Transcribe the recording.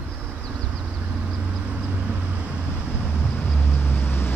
(no speech)